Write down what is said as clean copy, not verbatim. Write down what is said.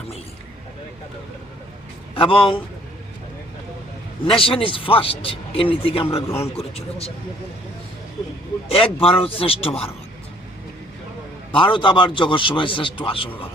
এবং nation is first, এই নীতিকে আমরা গ্রহণ করে চলেছি। এক ভারত শ্রেষ্ঠ ভারত, ভারত আবার জগৎ সভায় শ্রেষ্ঠ আসন।